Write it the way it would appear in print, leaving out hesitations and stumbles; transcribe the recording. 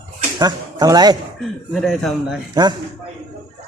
ฮะทำอะไร ไม่ได้ทำอะไร ฮะ